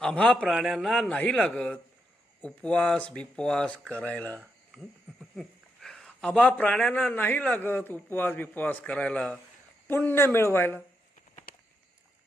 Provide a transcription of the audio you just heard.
आम्हा प्राण्यांना नाही लागत उपवास बिपवास करायला. आम्हा प्राण्यांना नाही लागत उपवास बिपवास करायला, पुण्य मिळवायला.